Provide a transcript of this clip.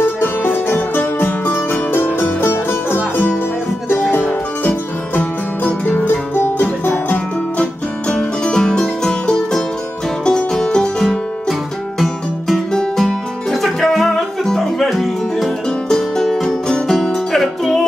Esta casa tão velhinha era toda.